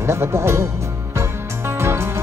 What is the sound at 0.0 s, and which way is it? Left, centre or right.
Speech, right.